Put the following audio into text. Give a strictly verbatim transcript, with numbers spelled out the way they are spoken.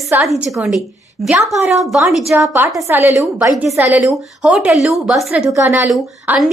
సాధించుకోండి. వ్యాపార, వాణిజ్య, పాఠశాలలు, వైద్యశాలలు, హోటళ్లు, వస్త్ర దుకాణాలు అన్ని.